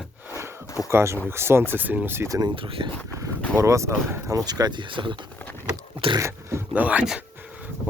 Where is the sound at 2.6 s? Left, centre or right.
Right.